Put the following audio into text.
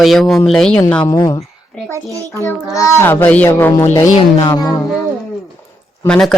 అవయవములై ఉన్నాము. ప్రత్యేకంగా అవయవములై ఉన్నాము. మన.